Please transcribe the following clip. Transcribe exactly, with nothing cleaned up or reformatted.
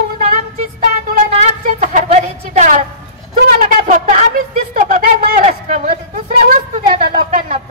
आमचीच तांदूळ आणि आमचीच हरभऱ्याची डाळ. तुम्हाला काय फक्त आम्हीच दिसतो का काय महाराष्ट्रामध्ये? दुसऱ्या वस्तू द्या ना लोकांना.